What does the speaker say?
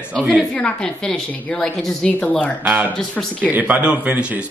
Even if you're not going to finish it, you're like, I just need the large, just for security. If I don't finish it, it's